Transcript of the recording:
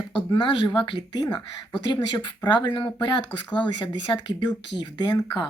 Одна жива клітина, потрібно, щоб в правильному порядку склалися десятки білків, ДНК,